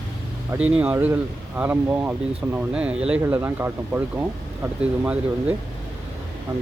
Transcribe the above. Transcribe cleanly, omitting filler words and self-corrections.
Adenium அழுகல் ஆரம்பம் அப்படின்னு சொன்ன உடனே இலைகளில் தான் காட்டும், பழுக்கும். அடுத்து இது மாதிரி வந்து அந்த